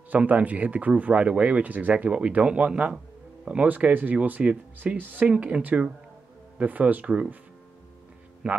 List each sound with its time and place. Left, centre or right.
0.1 s speech: right
4.9 s speech: right
5.2 s speech: centre
8.4 s speech: centre